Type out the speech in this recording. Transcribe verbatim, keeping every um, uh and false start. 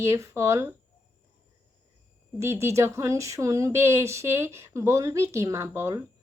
ফল। দিদি যখন শুনবে এসে বলবে কি মা বল।